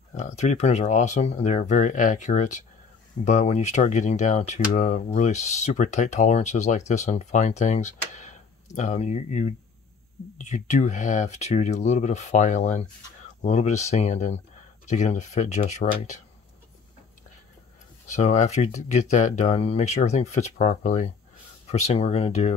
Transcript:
3D printers are awesome, and they're very accurate, but when you start getting down to really super tight tolerances like this and fine things, you do have to do a little bit of filing, a little bit of sanding to get them to fit just right. So after you get that done, make sure everything fits properly. First thing we're going to do